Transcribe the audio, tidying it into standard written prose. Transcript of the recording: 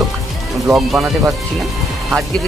Blog বানাতে পারছি না আজকে।